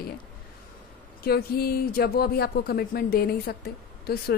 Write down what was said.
क्योंकि जब वो अभी आपको कमिटमेंट दे नहीं सकते तो इस।